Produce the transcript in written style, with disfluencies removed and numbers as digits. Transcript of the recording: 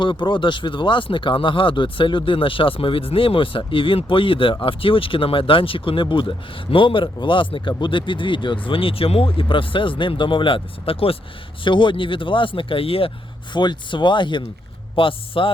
Продаж від власника, а нагадую, це людина, зараз ми відзнимемося, і він поїде, автівочки на майданчику не буде. Номер власника буде під відео, дзвоніть йому і про все з ним домовлятися. Так ось, сьогодні від власника є Volkswagen Passat.